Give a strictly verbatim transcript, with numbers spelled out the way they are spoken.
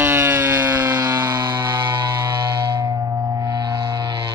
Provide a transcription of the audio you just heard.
(no speech)